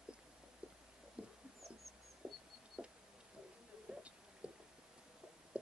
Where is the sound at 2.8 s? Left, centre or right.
Right.